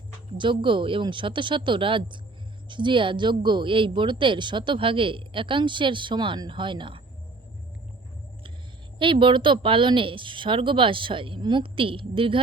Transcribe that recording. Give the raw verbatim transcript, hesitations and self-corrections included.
যজ্ঞ এবং শত শত রাজসূয়া যজ্ঞ এই ব্রতের শতভাগে একাংশের সমান হয় না। এই ব্রত পালনে স্বর্গবাস হয়, মুক্তি, দীর্ঘায়ু।